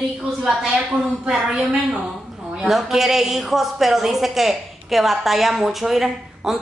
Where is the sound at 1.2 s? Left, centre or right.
Centre.